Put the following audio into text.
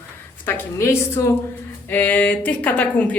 W takim miejscu. Tych katakumb